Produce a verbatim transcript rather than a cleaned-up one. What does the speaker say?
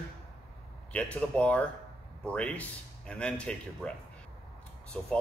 Get to the bar, brace, and then take your breath. So follow.